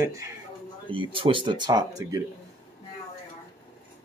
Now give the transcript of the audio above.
You twist the top to get it. Now they are.